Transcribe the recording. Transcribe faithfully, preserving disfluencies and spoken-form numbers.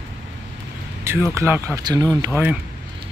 Two o'clock afternoon time.